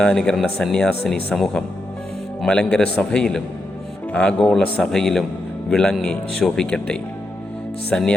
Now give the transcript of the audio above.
അനുകരണ സന്യാസിനി സമൂഹം മലങ്കര സഭയിലും ആഗോള സഭയിലും വിളങ്ങി ശോഭിക്കട്ടെ.